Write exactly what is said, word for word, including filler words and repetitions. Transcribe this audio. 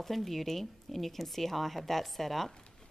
And Beauty, and you can see how I have that set up.